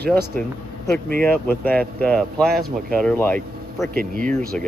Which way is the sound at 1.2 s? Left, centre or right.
Centre.